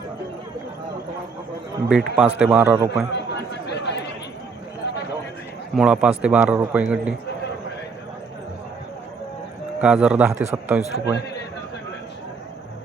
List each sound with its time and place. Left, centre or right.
1.9 s a man's voice: centre
3.1 s a sound: left
5.7 s a man's voice: centre
9.8 s a man's voice: centre